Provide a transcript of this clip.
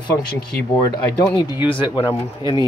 Function keyboard. I don't need to use it when I'm in the